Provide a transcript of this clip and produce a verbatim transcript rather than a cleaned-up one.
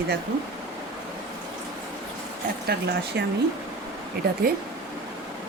দেখো, একটা গ্লাসে আমি এটাকে।